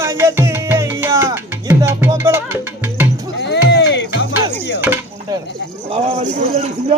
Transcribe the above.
எது ஐயா இந்த பொம்பளை? ஏய் மாமா வீடியோ.